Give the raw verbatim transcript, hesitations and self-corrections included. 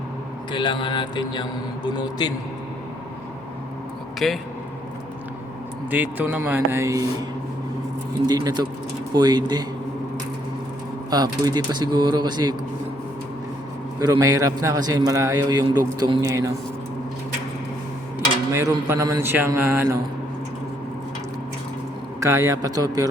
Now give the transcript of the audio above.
Kailangan natin yung bunutin. Okay. Dito naman ay hindi na to pwede. Ah, pwede pa siguro kasi, pero mahirap na kasi malayo yung dugtong niya, eh, no? Yan, mayroon pa naman siyang uh, ano, kaya pa to pero.